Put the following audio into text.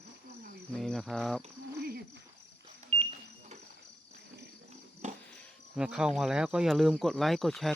นี่นะครับ เมื่อเข้ามาแล้วก็อย่าลืมกดไลค์กดแชร์